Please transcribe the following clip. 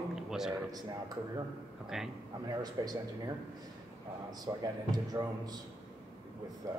It was a hobby. It's now a career. Okay. I'm an aerospace engineer, so I got into drones with